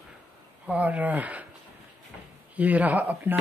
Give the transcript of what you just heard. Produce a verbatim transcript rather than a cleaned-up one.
और ये रहा अपना।